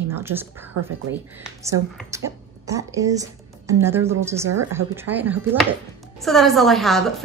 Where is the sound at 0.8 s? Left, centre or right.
Right.